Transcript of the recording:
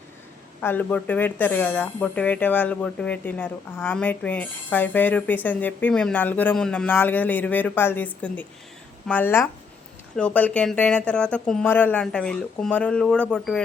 వాళ్ళు బొట్టు పెడతారు కదా, బొట్టు పెట్టే వాళ్ళు బొట్టు పెట్టినారు. ఆమె 5 5 రూపీస్ అని చెప్పి మేము నలుగురం ఉన్నాం, 420 రూపాయలు తీసుకుంది. మళ్ళా లోపలికి ఎంటర్ అయిన తర్వాత కుమ్మరోళ్ళు అంట వీళ్ళు, కుమ్మరోళ్ళు కూడా బొట్టు.